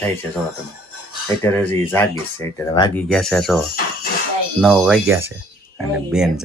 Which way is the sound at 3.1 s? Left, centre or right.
Centre.